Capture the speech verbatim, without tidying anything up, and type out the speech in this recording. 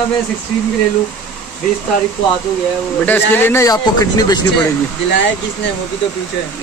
मैं सिक्सटीन भी ले लूँ, बीस तारीख को आ तो गया है वो। बेटा इसके लिए ना ये आपको किडनी बेचनी पड़ेगी। दिलाया किसने वो भी तो पीछे।